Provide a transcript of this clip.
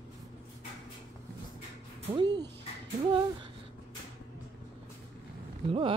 Ui, loaʻa. Loaʻa.